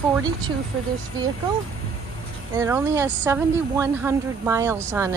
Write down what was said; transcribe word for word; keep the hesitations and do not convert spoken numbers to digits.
forty-two for this vehicle, and it only has seventy-one hundred miles on it.